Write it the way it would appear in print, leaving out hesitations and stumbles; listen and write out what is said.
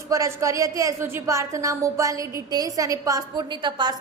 પૂછપરછ કરી હતી. એસઓજી પાર્થના મોબાઈલની ડિટેલ્સ અને પાસપોર્ટની તપાસ.